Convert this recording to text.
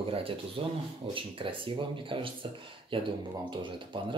Играть эту зону. Очень красиво, мне кажется. Я думаю, вам тоже это понравится.